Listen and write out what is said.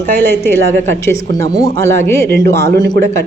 వంకాయలు అయితే ఇలాగ కట్ చేసుకున్నాము. అలాగే 2 ఆలూని కూడా కట్.